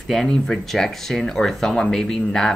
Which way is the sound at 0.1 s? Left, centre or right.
Centre.